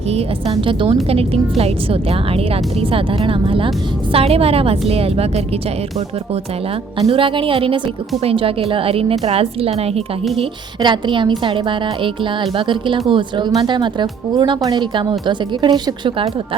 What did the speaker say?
की असं आमच्या दोन कनेक्टिंग फ्लाईट्स होत्या आणि रात्री साधारण आम्हाला 12:30 वाजले अल्बाकर्कीच्या एअरपोर्टवर पोहोचायला. अनुराग आणि अरीने खूप एन्जॉय केलं. अरीने त्रास दिला नाही काहीही. रात्री आम्ही 12:30 1ला अल्बाकर्कीला पोहोचलो. विमानतळ मात्र पूर्णपणे रिकामं होतं, सगळीकडे शुकशुकाट होता.